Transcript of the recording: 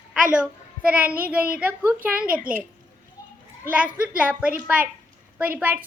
आलो. सरांनी गणित खूप छान घेतले. क्लास सुटला, परिपाठ.